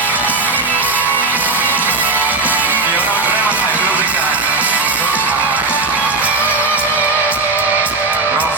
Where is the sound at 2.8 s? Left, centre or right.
Left.